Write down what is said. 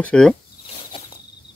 Sayo.